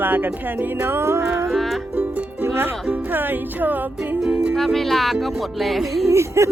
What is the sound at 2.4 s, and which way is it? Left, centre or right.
Music, right.